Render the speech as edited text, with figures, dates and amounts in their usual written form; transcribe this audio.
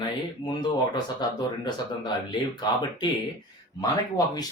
ముందు ఒకటో శతాబ్దం, రెండో శతాబ్దం అవి లేవు కాబట్టి మనకి ఒక విషయం.